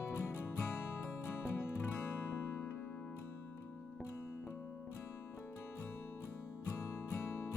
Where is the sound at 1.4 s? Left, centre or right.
Left.